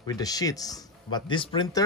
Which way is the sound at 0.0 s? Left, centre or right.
Centre.